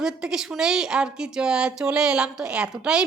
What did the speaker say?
দূরের থেকে শুনেই আর কি চলে এলাম। তো এতটাই।